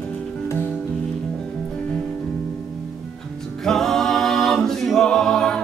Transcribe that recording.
So come as you are.